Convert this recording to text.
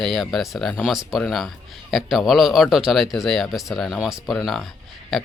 যাইয়া বেচারা নামাজ পড়ে না, একটা ভালো অটো চালাইতে যাইয়া বেচারা নামাজ পড়ে না।